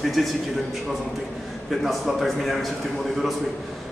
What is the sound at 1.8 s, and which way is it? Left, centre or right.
Speech, centre.